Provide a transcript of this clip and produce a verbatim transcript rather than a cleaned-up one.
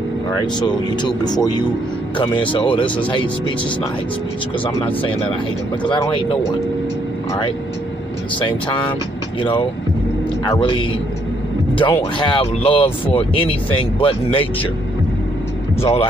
All right, so YouTube, before you come in and say, oh, this is hate speech, it's not hate speech, because I'm not saying that I hate him, because I don't hate no one. All right. At the same time, you know, I really don't have love for anything but nature. That's all I